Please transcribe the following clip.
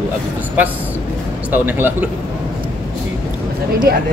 Agustus pas setahun yang lalu. Gitu.